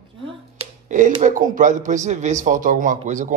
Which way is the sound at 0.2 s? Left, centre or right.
Right.